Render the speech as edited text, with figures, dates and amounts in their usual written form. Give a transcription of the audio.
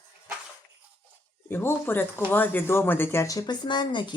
Його упорядкував відомий дитячий письменник.